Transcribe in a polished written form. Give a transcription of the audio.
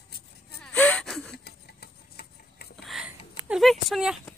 ओरै सनिया।